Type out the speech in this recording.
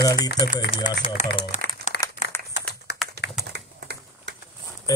Della LITEB e gli lascio la parola.